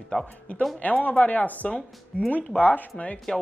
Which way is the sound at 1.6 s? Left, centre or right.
Left.